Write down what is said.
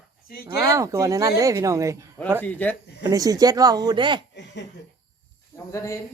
อ้าว คือว่าแนวนั้นเด้พี่น้องเอ้ย คนละ 47 คนนี้ 47 ว่าพูดเด้ ยังบ่ทันเห็น